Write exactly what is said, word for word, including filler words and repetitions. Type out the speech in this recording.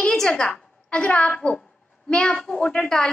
मेरी जगह अगर आप हो, मैं आपको ऑर्डर डाल।